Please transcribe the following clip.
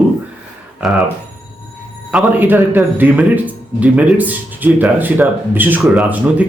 আবার এটার একটা ডিমেরিটস যেটা, সেটা বিশেষ করে রাজনৈতিক।